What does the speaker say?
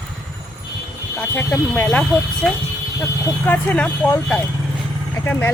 কাছে একটা মেলা হচ্ছে, খুব কাছে না, পলতায় একটা মেলা।